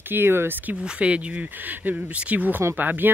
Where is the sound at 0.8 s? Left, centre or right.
Right.